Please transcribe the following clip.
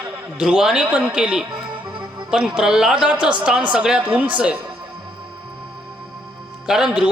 ध्रुवाने पण केली. पण प्रल्हादाचं स्थान सगळ्यात उंच आहे, कारण ध्रुव.